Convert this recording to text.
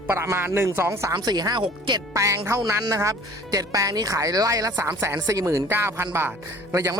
ประมาณ 1 2 3 4 5 6 7 แปลงเท่านั้นนะครับ 7 แปลงนี้ขายไร่ละ 349,000 บาทและยัง